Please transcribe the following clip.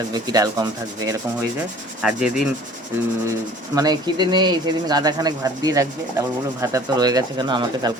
থাকবে কি ডাল কম থাকবে, এরকম হয়ে যায়। আর যেদিন মানে খিদে নেই সেদিন গাদাখানেক ভাত দিয়ে রাখবে, তারপর বলবে ভাত এত রয়ে গেছে কেন, আমাকে কালকে।